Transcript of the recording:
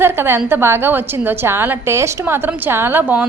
కదా ఎంత బాగా వచ్చిందో, చాలా టేస్ట్ మాత్రం చాలా బాగుంది.